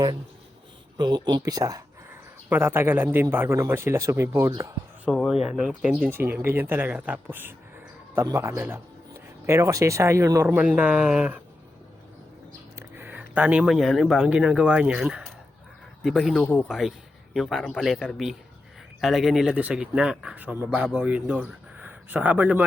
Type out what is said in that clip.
Nung umpisa, matatagalan din bago naman sila sumibol. So, ayan, ang tendency niyan, ganyan talaga. Tapos, tambakan na lang. Pero kasi sa yung normal na taniman niyan, iba ang ginagawa niyan, di ba hinuhukay? Yung parang pa letter B. Lalagyan nila doon sa gitna. So, mababaw yun doon. So, habang